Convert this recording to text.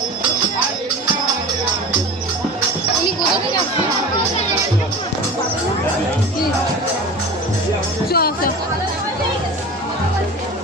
উনি কোথা থেকে আসছেন? চল চল।